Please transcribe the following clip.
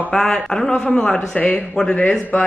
At. I don't know if I'm allowed to say what it is, but